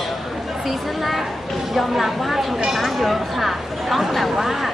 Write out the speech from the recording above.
ซีซั่นแรกยอมรับว่าทำการบ้านเยอะค่ะ ต้องแบบว่า